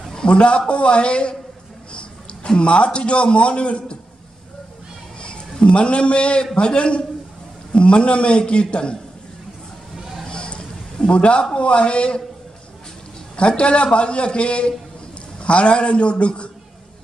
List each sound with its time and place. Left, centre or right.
0.3 s a man's voice: left
5.2 s a man's voice: left
10.2 s a sound: left
11.5 s a man's voice: left
13.4 s a man's voice: left